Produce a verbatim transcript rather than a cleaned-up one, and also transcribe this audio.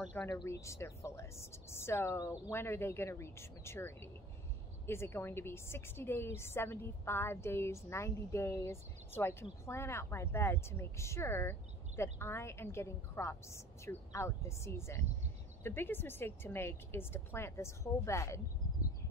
Are gonna reach their fullest. So when are they gonna reach maturity? Is it going to be sixty days, seventy-five days, ninety days? So I can plan out my bed to make sure that I am getting crops throughout the season. The biggest mistake to make is to plant this whole bed.